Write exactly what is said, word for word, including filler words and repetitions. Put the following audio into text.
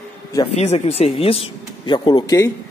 Já fiz aqui o serviço, já coloquei.